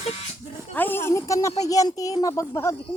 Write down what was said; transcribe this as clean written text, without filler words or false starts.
Ay, inikan na pa yan ti mabagbag.